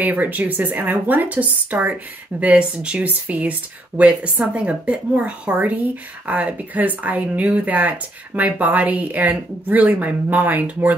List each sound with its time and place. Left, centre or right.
0.0 s speech: right